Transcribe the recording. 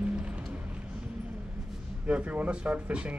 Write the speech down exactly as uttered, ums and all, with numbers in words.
Yeah, if you want to start fishing.